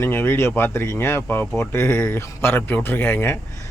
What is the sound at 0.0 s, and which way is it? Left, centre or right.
Speech, left.